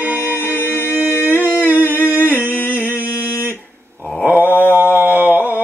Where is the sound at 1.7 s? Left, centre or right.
Right.